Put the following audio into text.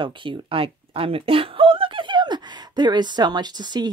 So cute. I'm oh, look at him. There is so much to see.